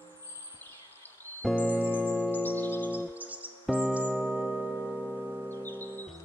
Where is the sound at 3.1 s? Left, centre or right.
Right.